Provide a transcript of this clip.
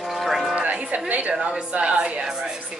Great. He said Play-Doh and I was like, oh yeah, right.